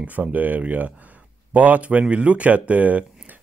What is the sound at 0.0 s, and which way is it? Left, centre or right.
Speech, right.